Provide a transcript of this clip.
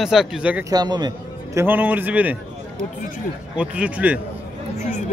800 aka, kam bo'lmang. Telefon nomeringizni bering. 33lik. 33lik.